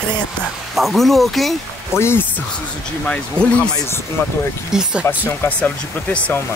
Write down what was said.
Secreta. Bagulho louco, hein? Olha isso. Preciso de mais, vamos colocar mais uma torre aqui. Isso aqui. Pra ser um castelo de proteção, mano.